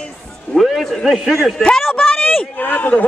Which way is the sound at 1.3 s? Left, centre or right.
Centre.